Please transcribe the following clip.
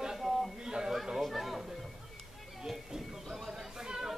Tää tulee.